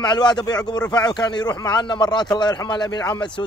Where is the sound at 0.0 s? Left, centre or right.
Centre.